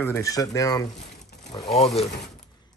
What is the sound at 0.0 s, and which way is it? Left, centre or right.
Speech, left.